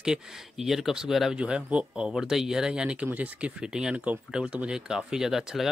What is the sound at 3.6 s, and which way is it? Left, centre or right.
Speech, centre.